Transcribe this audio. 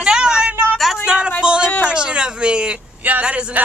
No, I'm not. That's not a full impression of me. Yeah, that is not.